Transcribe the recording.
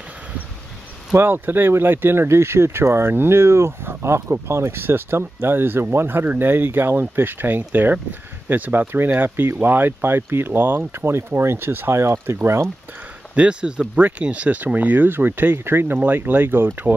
Well, today we'd like to introduce you to our new aquaponic system. That is a 180-gallon fish tank there. It's about 3.5 feet wide, 5 feet long, 24 inches high off the ground. This is the bricking system we use. We're treating them like Lego toys.